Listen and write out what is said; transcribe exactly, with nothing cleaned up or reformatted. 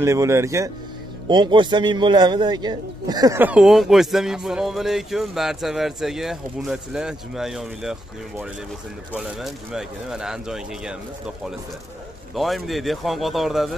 Bo'lar ekan. O'n qo'shsa ming bo'ladimi aka? O'n qo'shsa ming bo'ladi. Assalomu alaykum barcha barchaga obunachilar, juma ayyominglar qutli muborak bo'lsin deb qolaman. Juma kuni mana Andijonga kelganmiz, xudo xolasa. Doimdek dehqon qatorida.